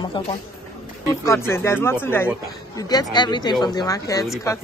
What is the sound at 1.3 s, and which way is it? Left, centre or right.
Speech, centre.